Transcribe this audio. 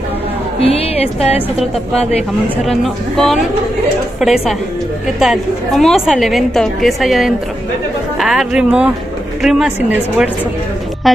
Y esta es otra tapa de jamón serrano con fresa. ¿Qué tal? Vamos al evento que es allá adentro. Ah, rimó. Rima sin esfuerzo.